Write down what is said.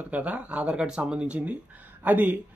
కదా, ఆధార్ కార్డు సంబంధించింది, అది.